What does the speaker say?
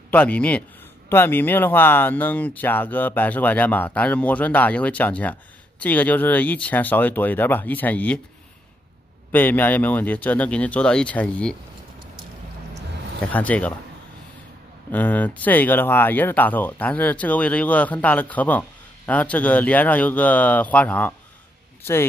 短笔名，短笔名的话能加个80块钱吧，但是磨损大也会降钱。这个就是1000稍微多一点吧，1100，背面也没问题，这能给你做到1100。再看这个吧，这个的话也是大头，但是这个位置有个很大的磕碰，然后这个脸上有个划伤，这。